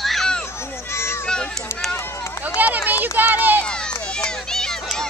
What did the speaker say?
Go get it, me. You got it.